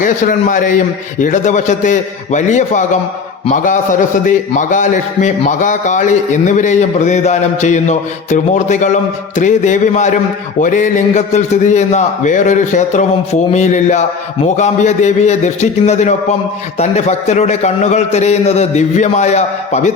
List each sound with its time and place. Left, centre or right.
0.0 s a man's voice: left